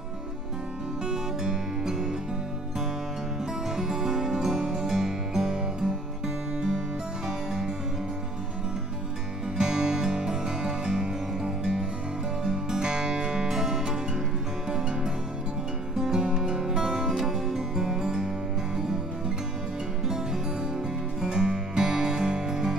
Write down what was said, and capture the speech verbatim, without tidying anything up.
(no speech)